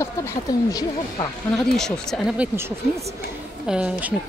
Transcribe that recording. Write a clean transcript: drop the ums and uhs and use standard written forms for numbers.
Cartable حاطينهم من الجهة الأخرى. أنا غادي نشوف، أنا بغيت نشوف نيت شنو.